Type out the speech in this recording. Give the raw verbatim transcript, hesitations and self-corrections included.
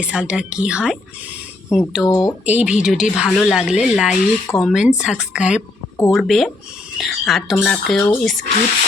রেজাল্টটা কী হয়। তো এই ভিডিওটি ভালো লাগলে like, comment, subscribe করবে, আর তোমরা কেউ স্কিপ।